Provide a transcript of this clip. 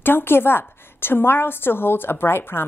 Don't give up. Tomorrow still holds a bright promise.